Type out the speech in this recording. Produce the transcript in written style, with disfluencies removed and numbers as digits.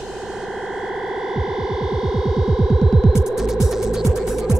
(no speech)